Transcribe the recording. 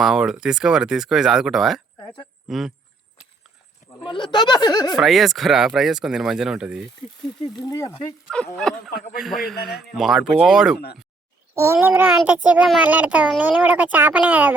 మావాడు తీసుకోవరు, తీసుకో, చదువుకుంటావా? ఫ్రై చేసుకోరా, ఫ్రై చేసుకుంది నేను మంచిగానే ఉంటుంది. మాడిపోవాడు. ఏంది బ్రో అంత చీప్గా మాట్లాడతావు? నేను కూడా ఒక చేపనే కదా.